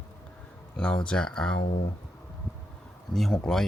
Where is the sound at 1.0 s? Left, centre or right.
Centre.